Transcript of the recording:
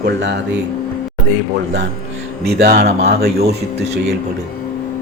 கொள்ளாதே. அதேபோல்தான் நிதானமாக யோசித்து செயல்படு.